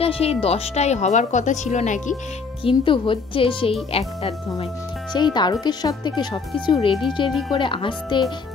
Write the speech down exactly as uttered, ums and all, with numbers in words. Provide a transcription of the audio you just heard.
সেই দশটায় হওয়ার কথা ছিল নাকি, কিন্তু হচ্ছে সেই একটার সময়। সেই তারকেশ্বর থেকে সব কিছু রেডি টেডি করে আসতে।